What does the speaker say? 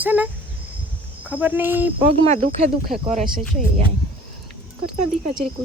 છે ને, ખબર નહીં પગમાં દુખે દુખે કરે છે. જો એ અહીં કરતા દીકા જરીક.